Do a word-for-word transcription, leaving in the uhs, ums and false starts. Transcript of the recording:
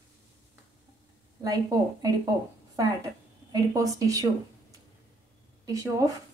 Lipo, adipo, fat, adipose tissue, tissue of.